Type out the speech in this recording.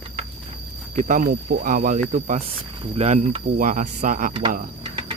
Kita mupuk awal itu pas bulan puasa awal.